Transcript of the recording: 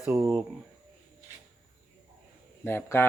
สูบ แบบกา